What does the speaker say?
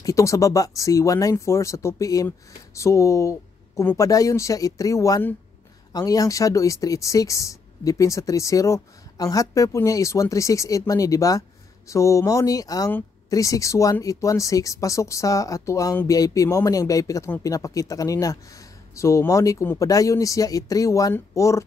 Itong sa baba si 194 sa 2 PM. So kung mupadayon siya i-31, ang iyang shadow is 386, depende sa 30. Ang hot pair po niya is 1368 man ni, di ba? So mao ni ang 361 816 pasok sa ato ang VIP. Mao man ni ang VIP katong pinapakita kanina. So mao ni kung mupadayon ni siya i-31 or